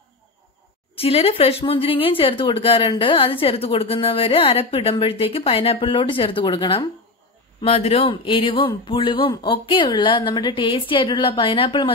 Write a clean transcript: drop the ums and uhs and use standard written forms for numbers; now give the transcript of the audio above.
ചിലര് ഫ്രഷ് മുന്തിരിങ്ങയും ചേർത്ത് കൊടുക്കാറുണ്ട്. അത് ചേർത്ത് കൊടുക്കുന്നവര് അരപ്പിടുമ്പോഴത്തേക്ക് പൈനാപ്പിളിലോട്ട് ചേർത്ത് കൊടുക്കണം. മധുരവും എരിവും പുളിവും ഒക്കെയുള്ള നമ്മുടെ ടേസ്റ്റി ആയിട്ടുള്ള പൈനാപ്പിൾ.